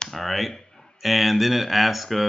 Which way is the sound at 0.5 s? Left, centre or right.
Centre.